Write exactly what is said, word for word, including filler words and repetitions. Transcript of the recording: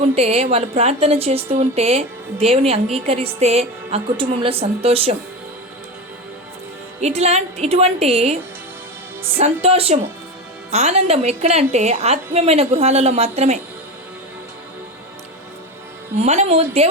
ఉంటే, వాళ్ళు ప్రార్థన చేస్తూ ఉంటే, దేవుని అంగీకరిస్తే ఆ కుటుంబంలో సంతోషం. ఇట్లాంటి ఇటువంటి సంతోషము, ఆనందం ఎక్కడంటే ఆత్మీయమైన గృహాలలో మాత్రమే. మనము దేవుని.